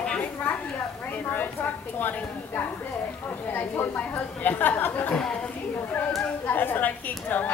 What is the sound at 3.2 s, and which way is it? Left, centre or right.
A woman's voice, left.